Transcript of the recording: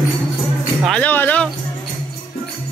आ जाओ आ जाओ।